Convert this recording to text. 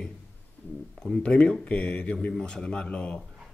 Con un premio que ellos mismos además lo,